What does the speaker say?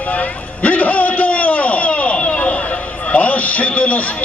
విధాత ఆశ్రితుల.